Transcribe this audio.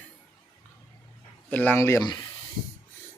เป็นรางเหลี่ยม